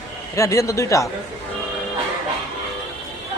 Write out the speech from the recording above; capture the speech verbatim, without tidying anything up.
এখানে ডিজাইন তো দুইটা।